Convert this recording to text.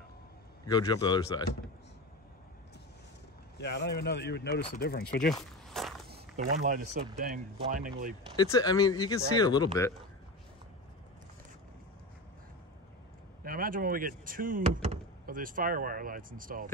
Go jump the other side. Yeah, I don't even know that you would notice the difference, would you? The one light is so dang blindingly. You can see it a little bit. Now imagine when we get two of these Firewire lights installed.